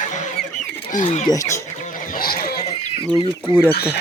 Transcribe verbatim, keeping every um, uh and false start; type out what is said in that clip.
І їдять. Мої курята.